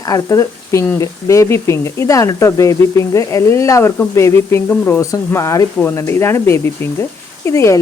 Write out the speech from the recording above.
അടുത്തത് pink, baby pink. ഇതാണ് കേട്ടോ ബേബി പിങ്ക്. എല്ലാവർക്കും ബേബി പിങ്കും റോസും മാറിപ്പോകുന്നുണ്ട്. ഇതാണ് ബേബി പിങ്ക്. ഇത്.